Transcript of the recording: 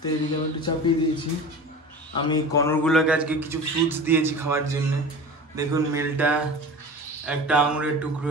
তো এদিকে আমি একটু চাপিয়ে দিয়েছি। আমি কনুরগুলোকে আজকে কিছু ফ্রুটস দিয়েছি খাওয়ার জন্য। দেখুন মেলটা একটা আঙুরের টুকরো।